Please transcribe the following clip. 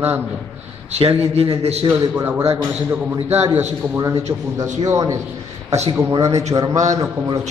Si alguien tiene el deseo de colaborar con el centro comunitario, así como lo han hecho fundaciones, así como lo han hecho hermanos, como los